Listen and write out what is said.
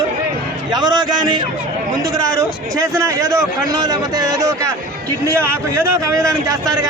ఎవరో కానీ ముందుకు రారు. చేసిన ఏదో కన్ను లేకపోతే ఏదో ఒక కిడ్నీ ఏదో ఒక అవయదానం చేస్తారు.